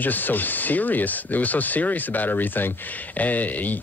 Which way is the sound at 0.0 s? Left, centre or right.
Left.